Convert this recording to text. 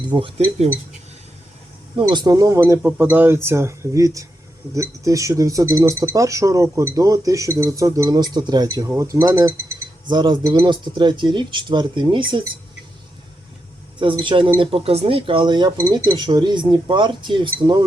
Двох типів. Ну, в основному вони попадаються від 1991 року до 1993. От в мене зараз 93 рік, четвертий місяць. Це, звичайно, не показник, але я помітив, що різні партії встановлюють.